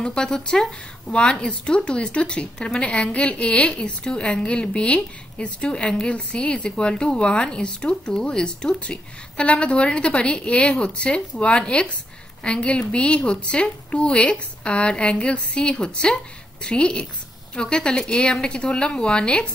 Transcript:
অনুপাত হচ্ছে 1:2:3। তার মানে angle A is to angle B is to angle C is equal to 1:2:3। তাহলে আমরা ধরে নিতে পারি এ হচ্ছে 1x, angle B হচ্ছে 2x আর অ্যাঙ্গেল সি হচ্ছে 3x। ওকে, তাহলে এ আমরা কি ধরলাম 1x।